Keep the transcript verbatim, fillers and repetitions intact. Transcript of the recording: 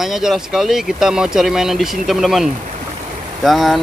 Hanya cerah sekali, kita mau cari mainan di sini teman-teman. Jangan.